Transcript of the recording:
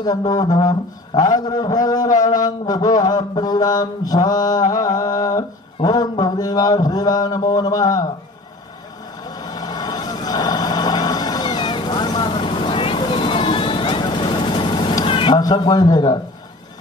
गंधोधवम आग्रसर्वाणां विभोहं प्रीणां स्वाहा। ओम भगवते वासुदेवाय नमो नमः। हाँ, सब कोई देगा।